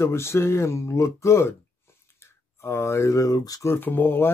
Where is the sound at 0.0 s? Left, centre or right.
Left.